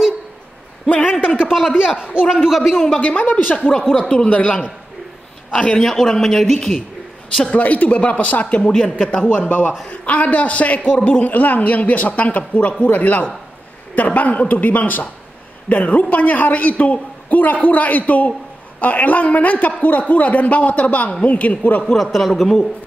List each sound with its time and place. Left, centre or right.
0.8 s a sound: left
1.2 s a sound: centre
2.4 s a man's voice: centre
3.0 s a man's voice: left
5.9 s speech: centre
7.5 s a man's voice: left
9.4 s a man's voice: left
21.9 s a man's voice: centre